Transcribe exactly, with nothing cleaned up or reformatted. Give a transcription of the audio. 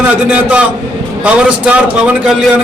అధినేత power star Pawan Kalyan.